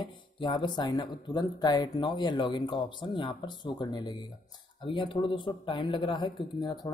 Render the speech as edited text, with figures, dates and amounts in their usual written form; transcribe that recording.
तो यहाँ पे साइन अप तुरंत try it now या लॉगिन का ऑप्शन यहाँ पर शो करने लगेगा। अभी यहाँ थोड़ा दोस्तों टाइम लग रहा है क्योंकि मेरा थोड़ा।